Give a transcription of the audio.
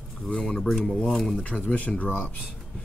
Because we don't want to bring them along when the transmission drops.